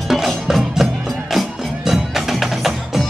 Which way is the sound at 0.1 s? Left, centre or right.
Centre.